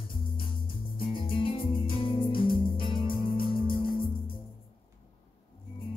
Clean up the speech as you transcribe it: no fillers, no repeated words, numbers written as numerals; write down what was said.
(no speech)